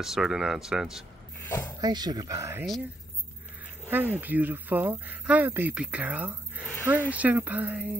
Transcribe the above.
This sort of nonsense. Hi, Sugar Pie. Hi, beautiful. Hi, baby girl. Hi, Sugar Pie.